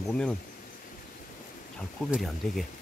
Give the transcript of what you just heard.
보면은 잘 구별이 안 되게.